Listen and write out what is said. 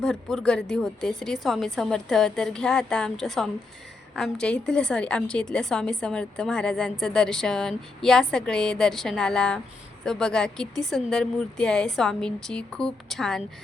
भरपूर गर्दी होते. श्री स्वामी समर्थ. तर घ्या आता आमच्या इथल्या, सॉरी, आमच्या इथल्या स्वामी समर्थ महाराजांचं दर्शन. या सगळे दर्शनाला. तो बघा किती सुंदर मूर्ती आहे स्वामींची, खूप छान.